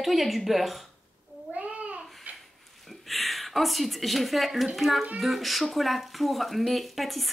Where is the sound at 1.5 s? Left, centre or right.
Right.